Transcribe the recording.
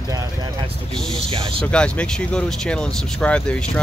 That has to do with these guys. So guys, make sure you go to his channel and subscribe there. He's trying.